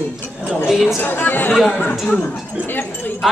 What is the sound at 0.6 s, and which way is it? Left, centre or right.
Speech, centre.